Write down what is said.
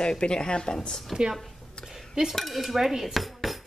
But it happens. Yep. This one is ready. It's